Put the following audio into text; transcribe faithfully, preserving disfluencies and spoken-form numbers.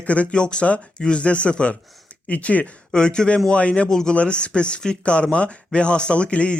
Kırık yoksa yüzde sıfır. iki. Öykü ve muayene bulguları spesifik karma ve hastalık ile.